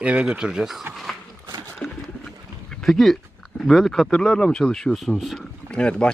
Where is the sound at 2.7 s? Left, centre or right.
Centre.